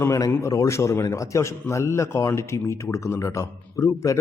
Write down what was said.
ഷവർമയാണെങ്കിലും role ഷവർമയാണെങ്കിലും അത്യാവശ്യം നല്ല quantity meet കൊടുക്കുന്നുണ്ട് കേട്ടോ. ഒരു പ്ലേറ്റ്.